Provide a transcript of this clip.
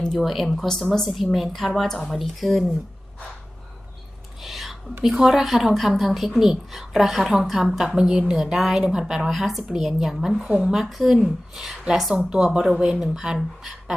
ULM Customer Sentiment คาดว่าจะออกมาดีขึ้น วิเคราะห์ราคาทองคำทางเทคนิค ราคาทองคำกลับมายืนเหนือได้ 1,850 เหรียญอย่างมั่นคงมากขึ้น และทรงตัวบริเวณ